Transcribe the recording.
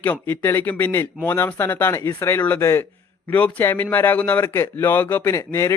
ഇറ്റലിക്കും പിന്നിൽ മൂന്നാം സ്ഥാനത്താണ് ഇസ്രയേൽ ഉള്ളത്. ഗ്രൂപ്പ് ചാമ്പ്യന്മാരാകുന്നവർക്ക് ലോകകപ്പിന് നേരിട്ട്.